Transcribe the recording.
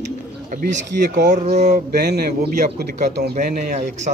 अभी इसकी एक और बहन है, वो भी आपको दिखाता हूँ। बहन है या एक साथ।